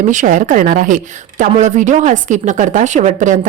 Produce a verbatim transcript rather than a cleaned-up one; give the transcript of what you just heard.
मी share करणार आहे, त्यामुळे व्हिडिओ हा स्किप न करता शेवटपर्यंत.